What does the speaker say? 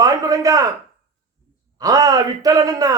ಪಾಂಡುರಂಗ ಆ ವಿಠ್ಠಲನನ್ನ.